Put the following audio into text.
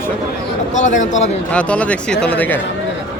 তলা দেখেন, তলা দেখেন। হ্যাঁ, তলা দেখছি, তলা দেখে।